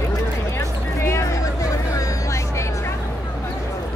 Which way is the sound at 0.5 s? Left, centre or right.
Left.